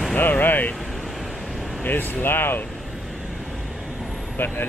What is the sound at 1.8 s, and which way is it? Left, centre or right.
Speech, left.